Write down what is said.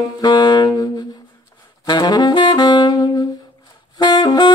(no speech)